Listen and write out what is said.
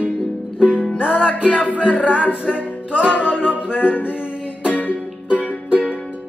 Nada que aferrarse, todo lo perdí.